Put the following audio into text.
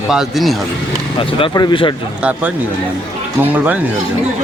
5 দিনই হবে। আচ্ছা, তারপরে বিসর্জন। তারপরে নিরঞ্জন, মঙ্গলবারে নিরঞ্জন।